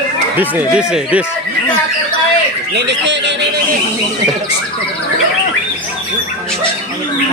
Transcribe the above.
Dis nih, dis nih, dis. Nih.